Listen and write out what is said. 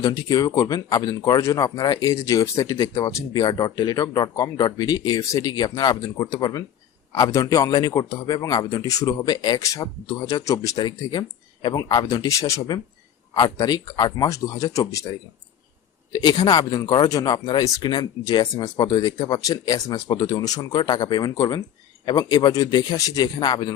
আবেদনটি কীভাবে করবেন? আবেদন করার জন্য আপনারা এই যে ওয়েবসাইটটি দেখতে পাচ্ছেন br.teletalk.com.bd, এই ওয়েবসাইটে গিয়ে আপনারা আবেদন করতে পারবেন। আবেদনটি অনলাইনে করতে হবে এবং আবেদনটি শুরু হবে 1/7/2024 তারিখ থেকে এবং আবেদনটি শেষ হবে 8 তারিখ 8 মাস 2024 তারিখে। তো এখানে আবেদন করার জন্য আপনারা স্ক্রিনে যে SMS পদ্ধতি দেখতে পাচ্ছেন, SMS পদ্ধতি অনুসরণ করে টাকা পেমেন্ট করবেন। এবং এবার যদি দেখে আসি যে এখানে আবেদন